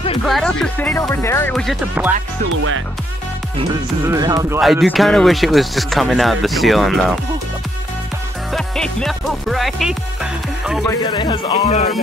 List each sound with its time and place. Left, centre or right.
0.3 s speech: centre
4.0 s speech: centre
4.6 s speech: centre
8.5 s speech: centre
10.9 s speech: centre